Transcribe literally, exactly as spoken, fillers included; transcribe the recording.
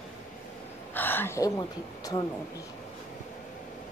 I hate when people turn on me.